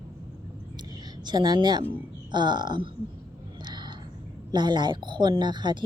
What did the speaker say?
ฉะนั้นเนี่ย หลายๆคนนะคะที่